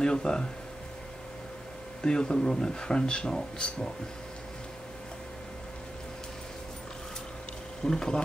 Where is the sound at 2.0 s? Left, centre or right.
Left.